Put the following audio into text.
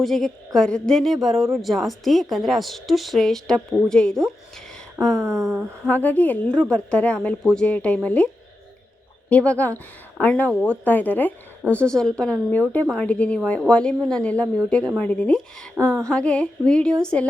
ಪೂಜೆಗೆ ಕರೆದೇನೆ ಬರೋರು ಜಾಸ್ತಿ, ಯಾಕಂದರೆ ಅಷ್ಟು ಶ್ರೇಷ್ಠ ಪೂಜೆ ಇದು. ಹಾಗಾಗಿ ಎಲ್ಲರೂ ಬರ್ತಾರೆ ಆಮೇಲೆ ಪೂಜೆ ಟೈಮಲ್ಲಿ. ಇವಾಗ ಅಣ್ಣ ಓದ್ತಾ ಇದ್ದಾರೆ. ಸೊ ಸ್ವಲ್ಪ ನಾನು ಮ್ಯೂಟೇ ಮಾಡಿದ್ದೀನಿ, ವಾಲ್ಯೂಮು ನಾನೆಲ್ಲ ಮ್ಯೂಟೇ ಮಾಡಿದ್ದೀನಿ. ಹಾಗೆ ವೀಡಿಯೋಸ್ ಎಲ್ಲ.